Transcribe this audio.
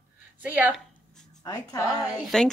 See ya. Okay. Bye. Thanks.